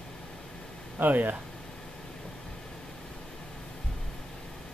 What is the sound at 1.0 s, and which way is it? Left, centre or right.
Speech, right.